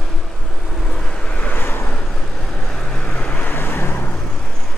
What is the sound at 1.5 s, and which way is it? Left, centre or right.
Vehicle, left.